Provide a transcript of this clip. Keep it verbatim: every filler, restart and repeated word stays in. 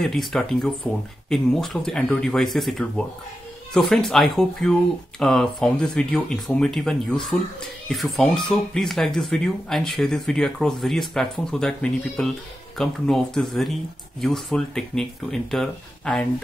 Restarting your phone. In most of the Android devices it will work. So friends, I hope you uh, found this video informative and useful. If you found so, please like this video and share this video across various platforms so that many people come to know of this very useful technique to enter and